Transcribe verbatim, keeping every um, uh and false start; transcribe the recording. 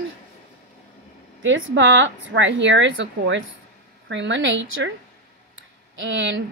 This box right here is, of course, Creme of Nature. And